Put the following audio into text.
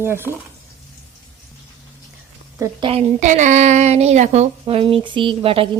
নিয়ে আসি। তো ট্যান ট্যান, এই দেখো আমার মিক্সি বাটা কিন্তু।